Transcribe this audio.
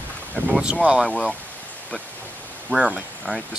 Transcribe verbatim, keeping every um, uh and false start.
Every once in a while I will, but rarely. All right, this